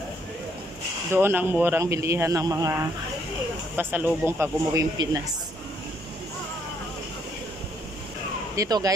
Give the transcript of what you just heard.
Doon ang murang bilihan ng mga pasalubong pag umuwing Pinas. Dito guys.